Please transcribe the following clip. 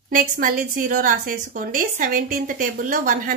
Next మళ్ళీ 0 రాసేసుకోండి. 17th టేబుల్లో 100.